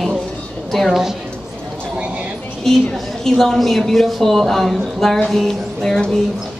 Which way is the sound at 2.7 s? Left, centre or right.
Centre.